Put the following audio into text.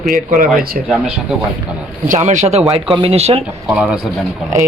Create করা হয়েছে। জামের সাথে হোয়াইট কালার। জামের সাথে হোয়াইট কম্বিনেশন। কলার আছে, ব্যান্ড কলার।